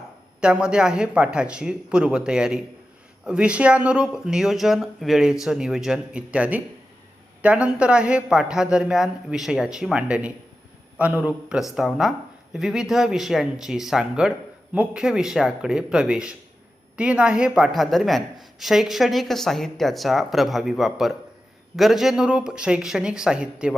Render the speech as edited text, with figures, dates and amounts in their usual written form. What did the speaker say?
त्यामध्ये आहे पाठाची पूर्वतयारी, विषयानुरूप नियोजन, वेळेचं नियोजन इत्यादी. त्यानंतर आहे पाठादरम्यान विषयाची मांडणी, अनुरूप प्रस्तावना, विविध विषयांची सांगड, मुख्य विषयाकडे प्रवेश. 3 आहे पाठादरम्यान शैक्षणिक साहित्याचा प्रभावी वापर, गरजेनुरूप शैक्षणिक साहित्य.